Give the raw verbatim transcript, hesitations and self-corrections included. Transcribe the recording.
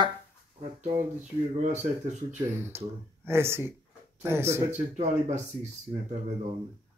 quattordici virgola sette su cento. Eh sì. Sempre eh sì. Percentuali bassissime per le donne.